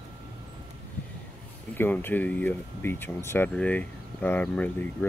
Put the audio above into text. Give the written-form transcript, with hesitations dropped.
Going to the beach on Saturday. I'm really,